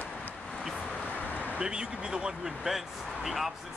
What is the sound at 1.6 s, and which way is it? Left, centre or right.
Speech, right.